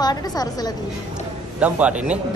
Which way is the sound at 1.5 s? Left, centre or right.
Centre.